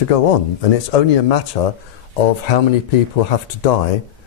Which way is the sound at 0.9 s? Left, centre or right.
Left.